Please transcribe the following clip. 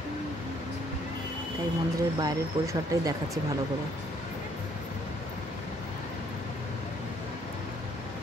তাই মন্দিরের বাইরের পরিসরটাই দেখাচ্ছি ভালো করে।